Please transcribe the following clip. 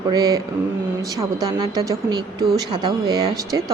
করে সাবুদানাটা যখন একটু সাদা হয়ে আসছে।